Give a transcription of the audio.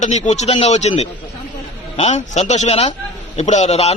నీకు ఉచితంగా వచ్చింది. సంతోషమేనా? ఇప్పుడు?